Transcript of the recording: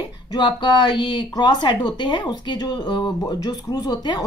जो आपका ये क्रॉस हेड होते हैं उसके जो स्क्रूज होते हैं।